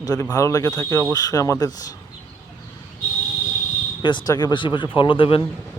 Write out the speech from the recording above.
যদি ভালো লেগে থাকে অবশ্যই আমাদের পেজটাকে বেশি বেশি ফলো দেবেন।